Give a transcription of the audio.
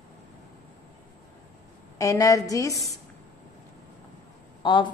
Energies of